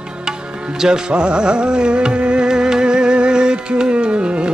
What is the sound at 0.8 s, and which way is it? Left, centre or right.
Music, right.